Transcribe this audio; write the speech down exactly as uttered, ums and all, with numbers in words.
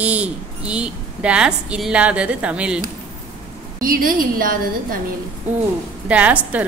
இ days இல்லாதது தமிழ். ஈடு இல்லாதது தமிழ். உ டேஸ் தரும்.